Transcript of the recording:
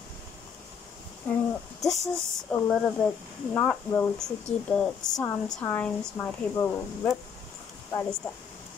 And this is a little bit not really tricky, but sometimes my paper will rip by this step.